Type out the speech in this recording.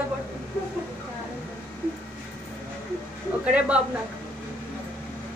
ఒక్కడే బాబు నాకు.